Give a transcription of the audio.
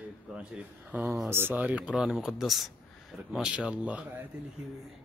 हाँ, सारी कुरान मुक़द्दस, माशाअल्लाह। आयतें लिखी हुई।